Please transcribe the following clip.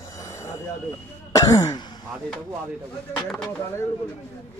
आधे आधे आधे तक, आधे तक।